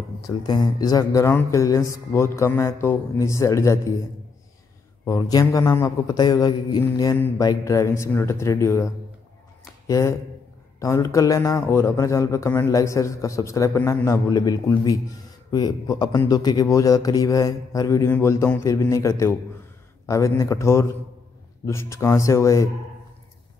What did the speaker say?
चलते हैं। इसका ग्राउंड क्लियरेंस बहुत कम है तो नीचे से अड़ जाती है। और गेम का नाम आपको पता ही होगा कि Indian bike driving simulator 3D होगा। यह डाउनलोड कर लेना और अपने चैनल पर comment, like, share का सब्सक्राइब करना ना भूले बिल्कुल भी। अपन 2K के बहुत ज़्यादा करीब है, हर वीडियो में बोलता हूँ फिर भी नहीं करते हो। आप इतने कठोर दुष्ट कहाँ से हो गए।